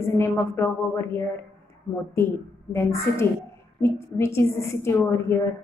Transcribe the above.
Is the name of dog over here? Moti. Then city. Which is the city over here?